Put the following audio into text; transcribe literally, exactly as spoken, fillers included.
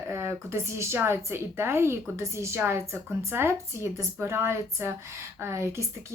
Куди з'їжджаються ідеї, куди з'їжджаються концепції, де збираються якісь такі.